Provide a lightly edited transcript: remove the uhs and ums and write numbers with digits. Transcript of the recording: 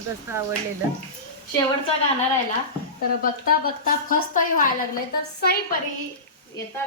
जास्त आवडलेलं. शेवटचा गाणं राहिला तर बघता बघता फस्तही व्हायला लागलंय. तर सई परी येता.